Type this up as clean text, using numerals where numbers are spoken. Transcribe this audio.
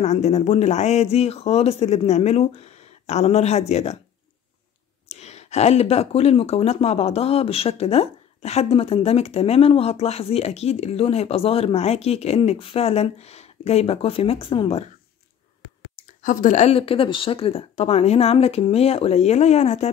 عندنا البن العادي خالص اللي بنعمله على نار هادية ده. هقلب بقى كل المكونات مع بعضها بالشكل ده لحد ما تندمج تماما، وهتلاحظي أكيد اللون هيبقى ظاهر معاكي كأنك فعلا جايبه coffee mix من بره. هفضل اقلب كده بالشكل ده. طبعا هنا عامله كمية قليله، يعني هتعمل.